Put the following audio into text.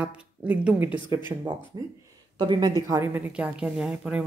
आप लिख दूँगी डिस्क्रिप्शन बॉक्स में। तो अभी मैं दिखा रही हूँ मैंने क्या क्या लिया है। पूरे।